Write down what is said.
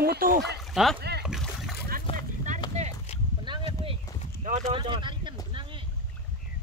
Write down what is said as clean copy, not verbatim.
Mutu. Hah? Jangan, jangan, jangan.